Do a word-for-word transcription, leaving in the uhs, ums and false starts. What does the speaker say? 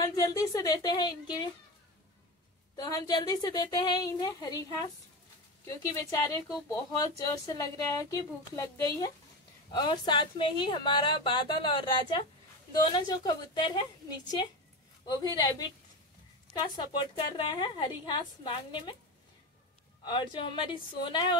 हम जल्दी से देते हैं इनके तो हम जल्दी से देते हैं इन्हें हरी घास, क्योंकि बेचारे को बहुत जोर से लग रहा है कि भूख लग गई है। और साथ में ही हमारा बादल और राजा दोनों जो कबूतर है नीचे, वो भी रैबिट का सपोर्ट कर रहे हैं हरी घास मांगने में। और जो हमारी सोना है।